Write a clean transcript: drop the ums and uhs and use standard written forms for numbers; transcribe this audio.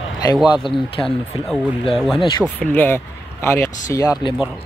عوض كان في الأول. وهنا نشوف طريق السيار اللي مر.